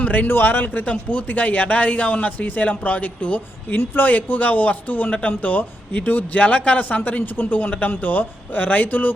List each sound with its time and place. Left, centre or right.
0.0 s speech: left
0.3 s a man's voice: left
3.8 s speech: left
4.1 s a man's voice: left